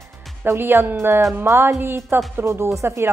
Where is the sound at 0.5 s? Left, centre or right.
Right.